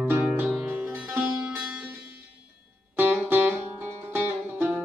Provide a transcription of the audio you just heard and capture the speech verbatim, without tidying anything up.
(no speech)